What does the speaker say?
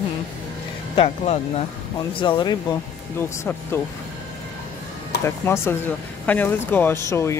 Так, ладно. Он взял рыбу двух сортов. Так, масло взял. Honey, let's go, I'll show you.